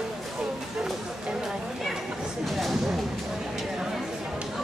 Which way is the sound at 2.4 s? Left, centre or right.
Centre.